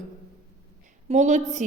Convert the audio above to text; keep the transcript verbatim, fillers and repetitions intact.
Молодці!